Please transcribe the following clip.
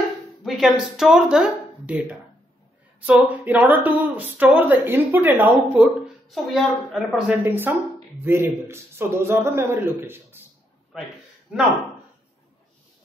We can store the data. So in order to store the input and output, so we are representing some variables. So those are the memory locations, right? Now,